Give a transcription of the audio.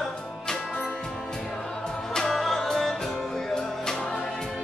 Hallelujah.